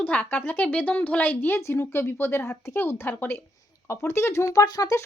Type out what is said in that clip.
সুধা কাতলাকে বেদম ধোলাই দিয়ে ঝিনুককে বিপদের হাত থেকে উদ্ধার করে। অপরদিকে ঝুম্পার সাথে।